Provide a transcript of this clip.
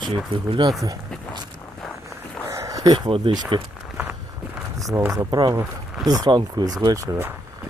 Ще йти гуляти. Я водички знов заправив зранку і з вечора.